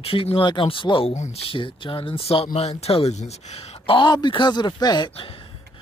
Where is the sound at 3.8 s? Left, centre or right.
Left.